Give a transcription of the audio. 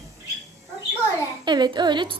Bak böyle. Evet, öyle tut.